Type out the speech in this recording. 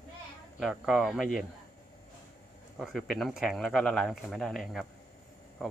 แล้วก็ไม่เย็น ก็คือเป็นน้ำแข็งแล้วก็ละลายน้ำแข็งไม่ได้นั่นเองครับ